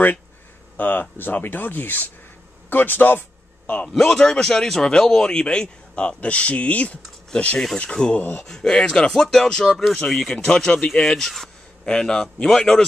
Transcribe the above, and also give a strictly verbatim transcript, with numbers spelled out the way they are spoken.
Uh, zombie doggies. Good stuff. Uh, military machetes are available on eBay. Uh, the sheath. The sheath is cool. It's got a flip-down sharpener so you can touch up the edge. And uh, you might notice